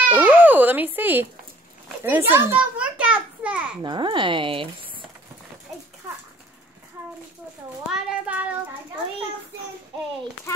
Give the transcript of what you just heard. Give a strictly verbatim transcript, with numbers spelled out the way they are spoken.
Ooh, let me see. It's a yoga workout set. Nice. It co comes with a water bottle, weights, a